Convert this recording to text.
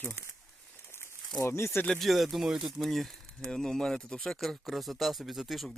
О, місце для бджіл, я думаю, тут мені, ну, у мене тут вже красота собі, затишок.